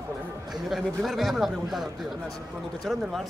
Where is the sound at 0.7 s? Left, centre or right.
Centre.